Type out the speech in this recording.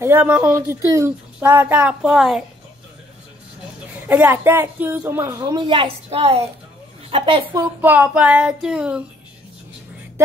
I got my own to do, but I got part. I got tattoos on my homie I stud. I play football, but I do.